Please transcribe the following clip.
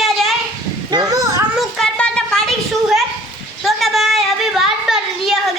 જાય. અમુક અમુક કરવા તો પાડી શું હે તો કે ભાઈ અભી બાર બાર लिया.